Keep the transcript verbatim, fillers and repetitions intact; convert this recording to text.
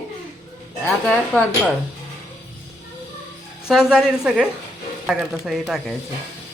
आता cornflower. Sauce झाले ना सगळे, लागेल तसं हे टाकायचं.